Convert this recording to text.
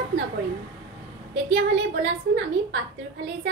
যত্ন কৰিম। তেতিয়াহ'লে ব'লাচোন, আমি পাঠটোৰ ফালে যাওঁ।